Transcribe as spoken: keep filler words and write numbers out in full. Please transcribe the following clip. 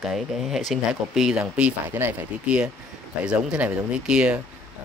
Cái cái hệ sinh thái của Pi rằng Pi phải thế này phải thế kia, phải giống thế này phải giống thế kia.